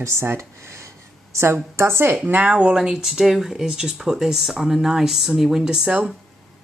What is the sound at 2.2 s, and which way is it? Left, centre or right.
Speech, right.